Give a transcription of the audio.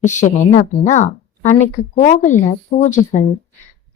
விஷயம் என்ன அப்படின்னா, அன்னைக்கு கோவில்ல பூஜைகள்,